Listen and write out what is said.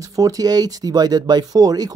48 divided by 4.